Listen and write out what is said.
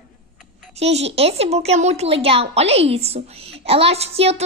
Gente, esse book é muito legal. Olha isso. Ela acha que eu tô